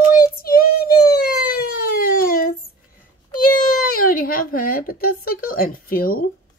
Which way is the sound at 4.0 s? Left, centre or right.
Left.